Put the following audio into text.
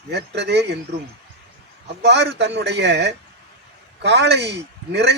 ஏற்றதே என்றும், அவ்வாறு தன்னுடைய காலை நிறை.